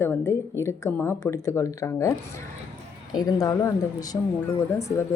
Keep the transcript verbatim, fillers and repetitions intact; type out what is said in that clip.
வந்து இறுக்கமாக பிடித்து கொள்கிறாங்க. இருந்தாலும் அந்த விஷம் முழுவதும் சிவபெருமான்.